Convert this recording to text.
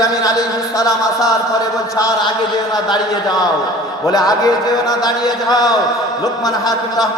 আমিন আলাইহিস সালাম আসার পরে বলছে, আর আগে যেও না, দাঁড়িয়ে যাও। বলে আগে যেও না, দাঁড়িয়ে যাও। লোকমান হাকিম।